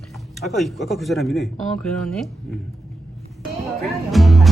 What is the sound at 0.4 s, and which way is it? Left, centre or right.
Speech, centre.